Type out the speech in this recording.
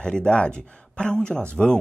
Realidade? Para onde elas vão?